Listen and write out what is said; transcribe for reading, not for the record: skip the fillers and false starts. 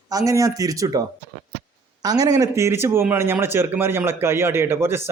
അങ്ങനെ ഞാൻ തിരിച്ചു കേട്ടോ. അങ്ങനെ തിരിച്ചു പോകുമ്പോഴാണ് നമ്മളെ ചെറുക്കന്മാർ നമ്മളെ കൈയാട്ടിയിട്ട് കുറച്ച്.